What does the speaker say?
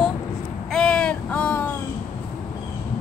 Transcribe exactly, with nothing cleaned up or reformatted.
And um.